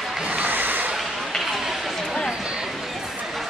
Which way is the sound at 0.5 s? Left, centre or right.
Right.